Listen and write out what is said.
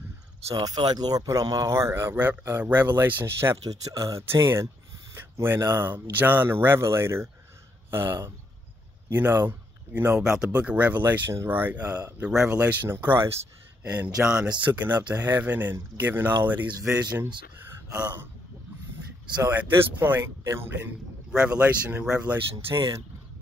So I feel like the Lord put on my heart Revelation chapter 10, when John the Revelator, you know about the book of Revelations, right? The revelation of Christ, and John is taken up to heaven and given all of these visions. So at this point in Revelation 10,